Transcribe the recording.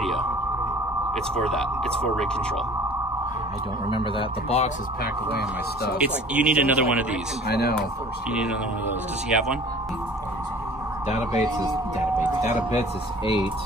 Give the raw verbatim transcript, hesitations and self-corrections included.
It's for that. It's for rig control. I don't remember that. The box is packed away in my stuff. It's you need another one of these. I know. You need another one of those. Does he have one? Databates is databates. Databits is eight.